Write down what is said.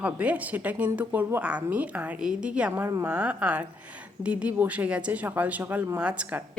হবে, সেটা কিন্তু করব আমি। আর এইদিকে আমার মা আর দিদি বসে গেছে সকাল সকাল মাছ কাটতে।